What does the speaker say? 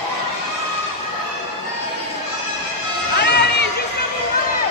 Allez, allez, jusqu'au bout.